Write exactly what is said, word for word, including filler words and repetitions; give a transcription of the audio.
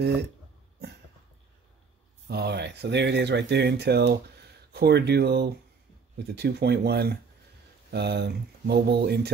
All right, so there it is right there, Intel Core Duo with the two point one um, mobile Intel.